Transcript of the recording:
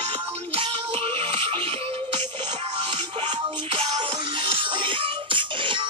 Down, down, and you bring the crown, crown, crown. When the night is